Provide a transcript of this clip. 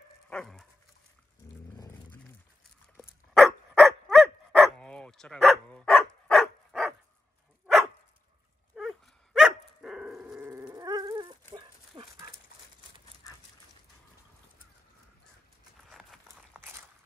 어쩌라고.